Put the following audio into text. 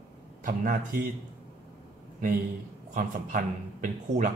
ทำหน้าที่ ในความสัมพันธ์เป็นคู่รัก